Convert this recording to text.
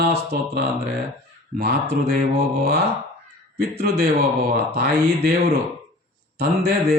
ಸ್ತೋತ್ರ ಅಂದರೆ ಮಾತೃದೇವೋಭವ, ಪಿತೃದೇವೋಭವ. ತಾಯಿ ದೇವರು, ತಂದೆ.